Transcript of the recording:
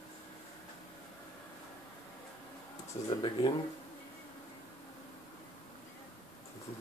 This is the Begin.